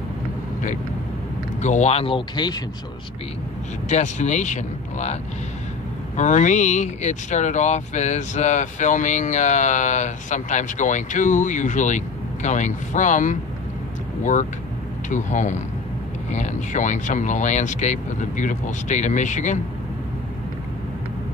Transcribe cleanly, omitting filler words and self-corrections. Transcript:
They go on location, so to speak. It's a destination a lot. For me, it started off as filming, sometimes going to, usually coming from work to home, and showing some of the landscape of the beautiful state of Michigan.